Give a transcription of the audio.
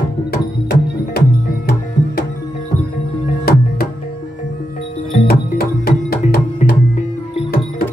(no speech)